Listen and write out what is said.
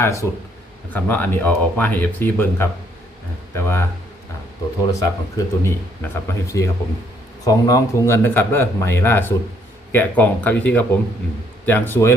าสุดนะครับเนาะอันนี้เอาออกมาให้ FC เบิ่งครับ แต่ว่า ตัวโทรศัพท์ของคือตัวนี้นะครับมา FC ครับผมของน้องถุงเงินนะครับเด้อใหม่ล่าสุด แกะกล่องครับ FC ครับผมอย่างสวย